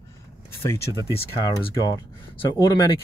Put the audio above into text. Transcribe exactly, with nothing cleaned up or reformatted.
feature that this car has got. So automatic.